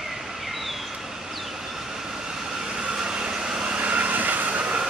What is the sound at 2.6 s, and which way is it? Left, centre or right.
Train, right.